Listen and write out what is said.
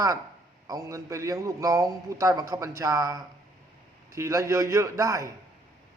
ารถเอาเงินไปเลี้ยงลูกน้องผู้ใต้บังคับบัญชา ทีละเยอะๆได้